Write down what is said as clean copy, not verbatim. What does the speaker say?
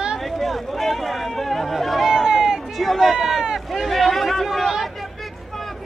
To your left. Kaylee, all the way to your left.